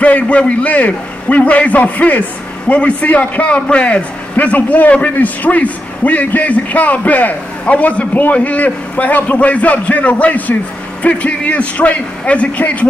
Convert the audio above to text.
Invade where we live, we raise our fists when we see our comrades. There's a war in these streets, we engage in combat. I wasn't born here, but helped to raise up generations. 15 years straight, educate.